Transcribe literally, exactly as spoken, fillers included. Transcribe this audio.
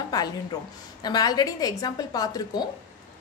Palindrome. நம்ம already இந்த example பார்த்துருக்கோம்.